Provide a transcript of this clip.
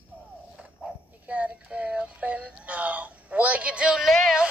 You got a girlfriend? No. Well, you do now.